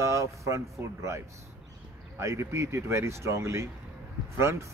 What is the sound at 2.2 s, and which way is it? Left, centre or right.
Speech, right.